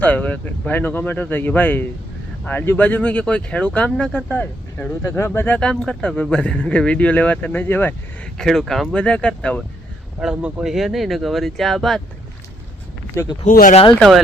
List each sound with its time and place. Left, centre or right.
0.0 s speech: centre
5.0 s speech: left
5.5 s speech: centre
8.4 s speech: centre
10.2 s speech: centre
13.2 s speech: left